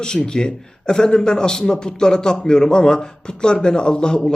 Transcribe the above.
Diyorsun ki efendim ben aslında putlara tapmıyorum ama putlar beni Allah'a